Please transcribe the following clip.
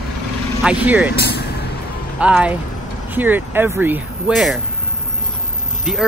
I hear it. I hear it everywhere. The